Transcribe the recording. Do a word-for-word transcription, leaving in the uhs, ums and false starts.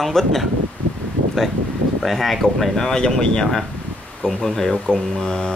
Vít nha. Đây, tại hai cục này nó giống y nhau ha, cùng thương hiệu, cùng.